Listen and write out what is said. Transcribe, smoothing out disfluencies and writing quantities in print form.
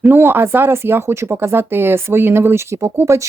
Ну, а зараз я хочу показати свої невеличкі покупочки.